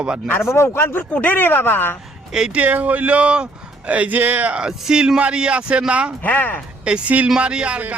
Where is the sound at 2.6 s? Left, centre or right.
Right.